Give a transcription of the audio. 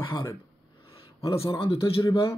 حارب، وهلا صار عنده تجربة.